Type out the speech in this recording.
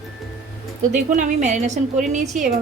তো দেখুন, আমি ম্যারিনেশন করে নিয়েছি। এভাবে।